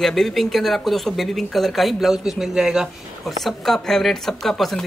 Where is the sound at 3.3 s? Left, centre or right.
Centre.